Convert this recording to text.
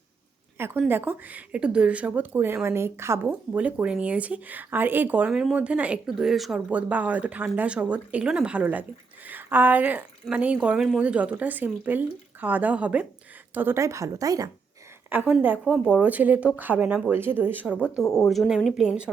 এখন দেখো একটু দইয়ের শরবত করে মানে খাবো বলে করে নিয়েছি। আর এই গরমের মধ্যে না একটু দইয়ের শরবত বা হয়তো ঠান্ডা শরবত এগুলো না ভালো লাগে। আর মানে এই গরমের মধ্যে যতটা সিম্পল খাওয়া দাওয়া হবে ততটাই ভালো, তাই না? এখন দেখো বড় ছেলে তো খাবে না বলছে দইয়ের শরবত, তো ওর জন্য এমনি প্লেন।